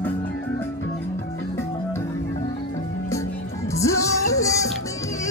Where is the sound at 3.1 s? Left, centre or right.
Left.